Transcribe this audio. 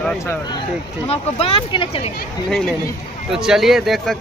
अच्छा ठीक ठीक, हम आपको बांध के ले चलेंगे। नहीं नहीं नहीं। तो चलिए देख सकते।